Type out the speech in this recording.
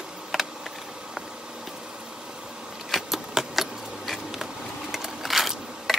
(no speech)